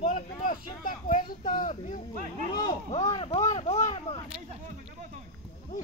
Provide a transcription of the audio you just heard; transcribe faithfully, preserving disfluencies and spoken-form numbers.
Bola que o nosso time tá com resultado, viu? Bora, bora, bora, mano!